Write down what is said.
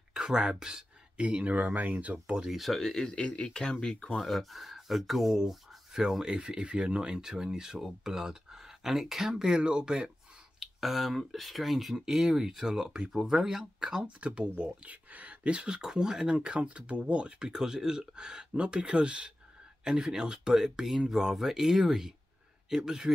Crabs eating the remains of bodies. So it can be quite a gore film if you're not into any sort of blood. And it can be a little bit strange and eerie to a lot of people. A very uncomfortable watch. This was quite an uncomfortable watch because it was not because anything else, but it being rather eerie. It was